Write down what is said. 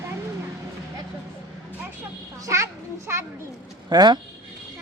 7 দিন, 7 দিন। হ্যাঁ।